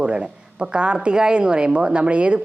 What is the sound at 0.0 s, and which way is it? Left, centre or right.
A woman's voice, right.